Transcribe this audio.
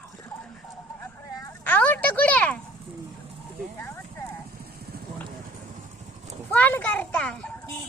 அவர்கிட்ட கூட போன் கரெக்டா.